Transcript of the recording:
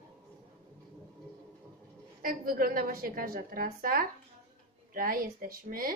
Tak wygląda właśnie każda trasa. Dobra, jesteśmy.